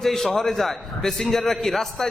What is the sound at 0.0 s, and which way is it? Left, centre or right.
A man's voice, centre.